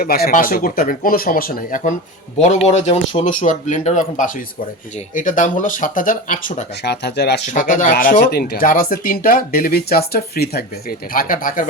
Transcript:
বাসায় করতে পারবেন, কোনো সমস্যা নাই। এখন বড় বড় যেমন 1600 ওয়াট ব্লেন্ডারও এখন বাসা ইউজ করে। এটা দাম হলো 7800 টাকা। 7800 টাকা, জার আছে তিনটা। জার আছে তিনটা, ডেলিভারি চার্জটা ফ্রি থাকবে। ঢাকার।